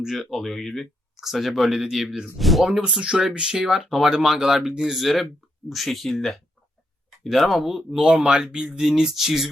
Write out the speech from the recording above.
Oluyor gibi. Kısaca böyle de diyebilirim. Bu Omnibus'un şöyle bir şey var. Normalde mangalar bildiğiniz üzere bu şekilde gider ama bu normal bildiğiniz çizgi.